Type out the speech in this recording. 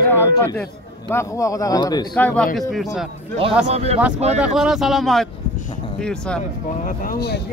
Alpatet. Bak Xudo. Kay vaqt buyursa. Moskvadagilarga salom ayt. Buyursa.